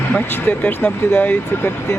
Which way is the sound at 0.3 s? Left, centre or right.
Left.